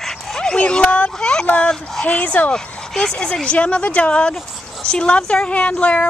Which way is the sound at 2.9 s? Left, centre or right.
Centre.